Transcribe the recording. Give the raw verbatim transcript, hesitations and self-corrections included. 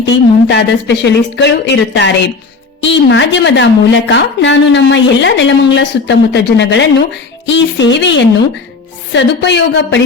ಮುಂತಾದ ಸ್ಪೆಷಲಿಸ್ಟ್ಗಳು ಇರುತ್ತಾರೆ. ಈ ಮಾಧ್ಯಮದ ಮೂಲಕ ನಾನು ನಮ್ಮ ಎಲ್ಲ ನೆಲಮಂಗಲ ಸುತ್ತಮುತ್ತ ಜನಗಳನ್ನು ಈ ಸೇವೆಯನ್ನು ಸದುಪಯೋಗ.